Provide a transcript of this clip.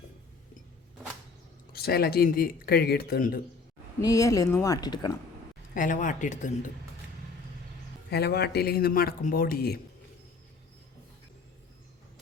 കുറച്ച് ഇല ചീന്തി കഴുകിയെടുത്തിട്ടുണ്ട്. ഇനി ഈ ഇലയൊന്ന് വാട്ടിയെടുക്കണം. ഇല വാട്ടിയെടുത്തിട്ടുണ്ട്. ഇല വാട്ടിയില്ലെങ്കിൽ ഇത് മടക്കുമ്പോൾ ഒടിയും.